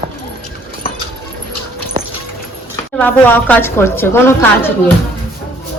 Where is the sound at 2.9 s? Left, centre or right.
Centre.